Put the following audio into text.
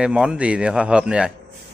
Món gì thì hợp này?